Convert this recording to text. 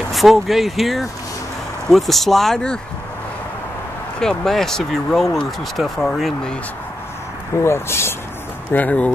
Full gate here with the slider. Look how massive your rollers and stuff are in these. Watch right here.